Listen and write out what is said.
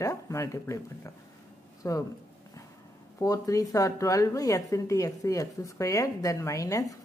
Multiply பண்ணுறோம். So 4 3 are 12, x into x, x square, then minus.